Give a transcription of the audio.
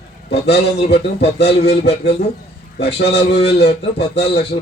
1400 పెట్టిన 14,000 పెట్టగలదు, 1,40,000 పెట్టిన 14 లక్షలు.